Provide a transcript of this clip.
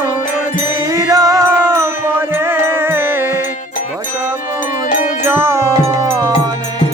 মন্দির পরে বসাবো দুজনে।